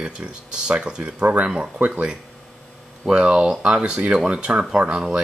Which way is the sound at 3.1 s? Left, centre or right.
Centre.